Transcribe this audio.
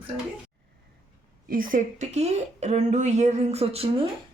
సరే, ఈ సెట్కి 2 ఇయర్ రింగ్స్ వచ్చినాయి.